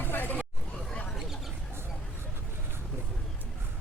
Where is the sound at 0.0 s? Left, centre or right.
Left.